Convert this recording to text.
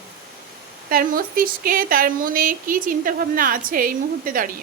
তার মস্তিষ্কে, তার মনে কি চিন্তাভাবনা আছে এই মুহূর্তে দাঁড়িয়ে?